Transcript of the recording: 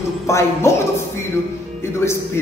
Do Pai, em nome do Filho e do Espírito.